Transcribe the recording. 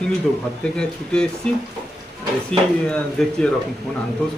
তো ঘর থেকে ছুটে এসেছি, এসি দেখছি এরকম ফোন আনতেও।